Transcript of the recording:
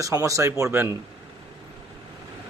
সমস্যায় পড়বেন।